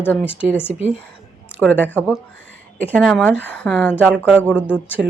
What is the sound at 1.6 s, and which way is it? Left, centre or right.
A woman's voice, centre.